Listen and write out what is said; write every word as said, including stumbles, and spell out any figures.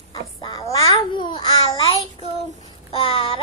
Assalamualaikum.